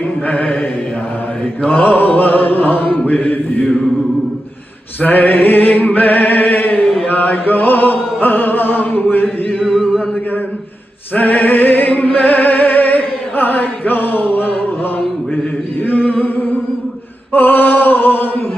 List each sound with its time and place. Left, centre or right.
0.3 s music: left
1.7 s music: left
3.1 s mantra: left
3.6 s music: centre
5.0 s music: left
11.1 s music: left
15.9 s singing: left
17.3 s a sound: left